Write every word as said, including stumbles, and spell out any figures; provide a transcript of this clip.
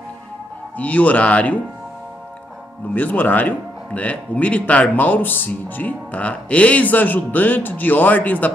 E horário, no mesmo horário, né? O militar Mauro Cid, tá? Ex-ajudante de ordens da